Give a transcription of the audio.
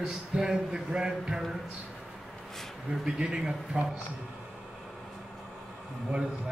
Understand the grandparents, their beginning of prophecy. And what is